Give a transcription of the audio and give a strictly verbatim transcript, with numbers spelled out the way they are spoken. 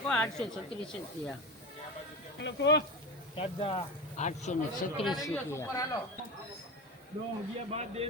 આઠસો છત્રીસ રૂપિયા. આઠસો ને છત્રીસ રૂપિયા. દસ અગિયાર બાર.